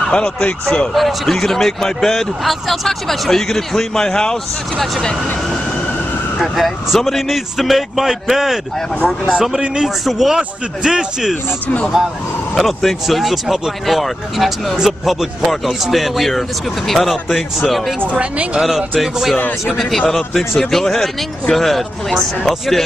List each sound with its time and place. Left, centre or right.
0.1 s speech: centre
0.9 s speech: centre
6.3 s speech: centre
9.0 s speech: centre
9.6 s speech: centre
12.5 s speech: centre
18.2 s speech: right
18.6 s speech: centre